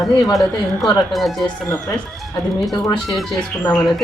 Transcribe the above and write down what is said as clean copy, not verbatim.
ఇవాళ అయితే ఇంకో రకంగా చేస్తున్నా ఫ్రెండ్స్, అది మీతో కూడా షేర్ చేసుకుందామని అయితే.